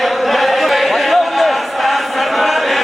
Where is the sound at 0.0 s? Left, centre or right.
Centre.